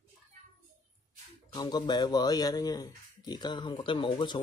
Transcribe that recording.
Không có bể vỡ gì hết đó nha, chỉ có không có cái mũ cái sủ.